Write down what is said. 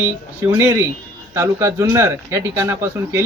शिवनेरी, तालुका जुन्नर या ठिकाणापासून केली.